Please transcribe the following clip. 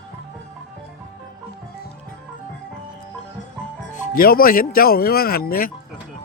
เดี๋ยวบ่เห็นเจ้าไหมว่าหันไหม